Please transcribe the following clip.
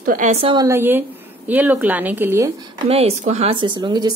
तो ऐसा वाला ये लुक लाने के लिए मैं इसको हाथ से सिलूंगी।